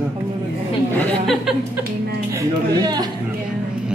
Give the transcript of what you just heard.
A little bit, yeah. Amen. You know what I mean? Yeah.